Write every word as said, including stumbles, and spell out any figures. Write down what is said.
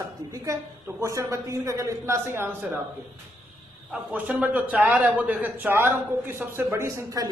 सकती, ठीक है। तो क्वेश्चन नंबर तीन का केवल इतना सही आंसर है आपके। अब क्वेश्चन नंबर जो चार है वो देखें, चार अंकों की सबसे बड़ी संख्या।